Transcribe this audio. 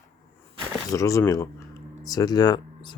Зрозуміло. Це для.